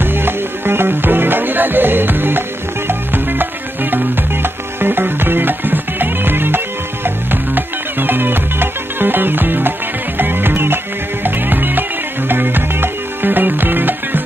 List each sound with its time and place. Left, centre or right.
0.0 s music: right